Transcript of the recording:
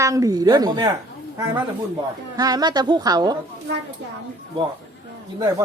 างดีเด้อนี่ แม่ให้มาแต่พุ่นบอก หายมาแต่ภูเขา วัดอาจารย์ บอกกินได้บ่